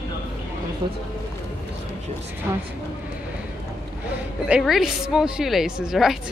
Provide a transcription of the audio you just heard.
Foot. Just tight. They're really small shoelaces, right?